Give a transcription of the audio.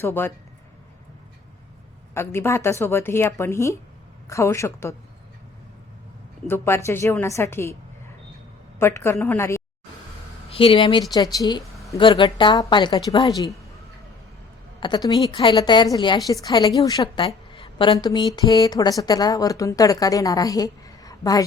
सोबत, अगदी भातासोबतही आपण ही खाऊ शकतो. दुपारच्या जेवणासाठी पटकन होणारी हिरव्या मिरच्याची गरगट्टा पालकाची भाजी. आता तुम्ही ही खायला तयार झाली, अशीच खायला घेऊ शकताय, परंतु मी इथे थोडासा त्याला वरतून तडका देणार आहे. भाजी.